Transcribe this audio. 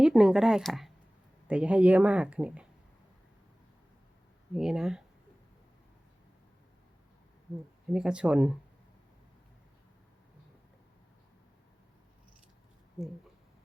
นิดนึงก็ได้ค่ะ แต่อย่าให้เยอะมากเนี่ย อย่างนี้นะ อันนี้ก็ชน